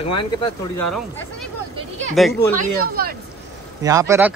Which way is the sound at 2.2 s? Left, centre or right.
Centre.